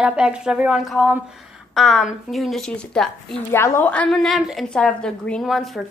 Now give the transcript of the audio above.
Up eggs, whatever you want to call them. You can just use the yellow M&Ms instead of the green ones for